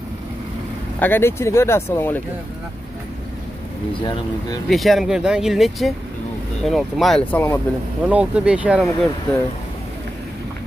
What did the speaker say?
Aka nechini ko'rdi? Assalomu alaykum. 5,5 ko'rdi. 5,5 ko'rdi. Yil nechi? 16. 16. Mayli, salomat bo'ling. 16 5,5 ko'ribdi.